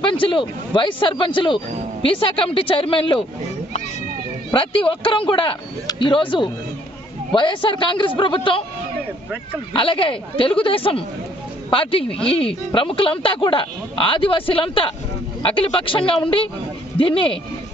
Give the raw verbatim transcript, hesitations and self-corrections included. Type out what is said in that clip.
సర్పంచులు, వైస్ సర్పంచులు, Pisa committee చైర్మన్లు ప్రతి ఒక్కరూ కూడా ఈరోజు వైఎస్ఆర్ కాంగ్రెస్ ప్రభుత్వం అలాగే తెలుగుదేశం పార్టీ ఈ ప్రముఖులంతా కూడా ఆదివాసీలంతా అఖిలపక్షంగా ఉండి దీన్ని.